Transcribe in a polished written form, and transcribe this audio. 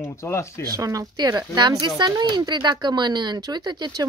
Ți-o las ție. Și o noptieră. Dar am zis să nu intri dacă mănânci. Uite-te ce